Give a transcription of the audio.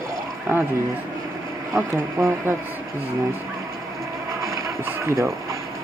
Oh, Jesus. Okay, well, this is nice. Mosquito.